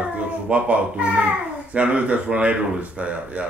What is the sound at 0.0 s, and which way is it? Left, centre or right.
A child's voice, right.